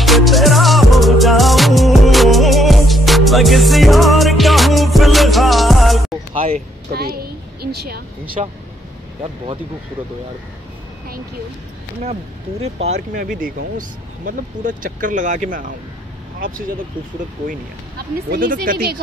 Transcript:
तेरा हो जाऊं मैं किसी और का हूँ फिलहाल। हाय कबीर। इंशा। इंशा यार बहुत ही खूबसूरत हो यार। Thank you. तो मैं अब पूरे पार्क में अभी देखा हूँ, मतलब पूरा चक्कर लगा के मैं आया हूँ, आपसे ज़्यादा खूबसूरत कोई नहीं है। आपने सही से नहीं देखा।